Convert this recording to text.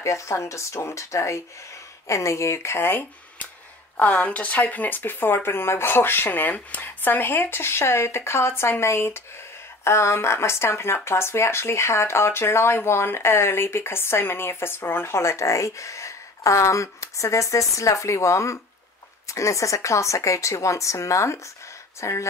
Be a thunderstorm today in the UK. I'm just hoping it's before I bring my washing in. So I'm here to show the cards I made at my Stampin' Up class. We actually had our July one early because so many of us were on holiday. So there's this lovely one, and this is a class I go to once a month. So